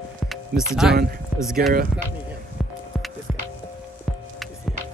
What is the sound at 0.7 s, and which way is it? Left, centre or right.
Speech, centre.